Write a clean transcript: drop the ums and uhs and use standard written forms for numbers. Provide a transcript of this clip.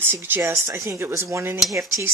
Suggest, I think it was 1.5 teaspoons.